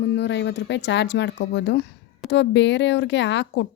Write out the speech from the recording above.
350 ರೂಪಾಯಿ ಚಾರ್ಜ್ ಮಾಡ್ಕೋಬೋದು. ಅಥವಾ ಬೇರೆಯವ್ರಿಗೆ ಹಾಕ್ಕೊಟ್ಟು.